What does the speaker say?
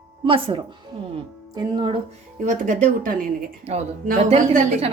ಮೊಸರು. ತಿನ್ನು ನೋಡು, ಇವತ್ತು ಗದ್ದೆ ಊಟ ನಿನಗೆ. ಹೌದು. ನಾವು ಹೊಲದಲ್ಲಿ.